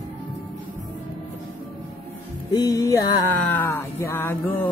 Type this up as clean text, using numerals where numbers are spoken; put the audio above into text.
Iya, jago.